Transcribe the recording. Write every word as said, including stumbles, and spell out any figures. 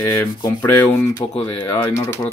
Eh, compré un poco de, ay, no recuerdo.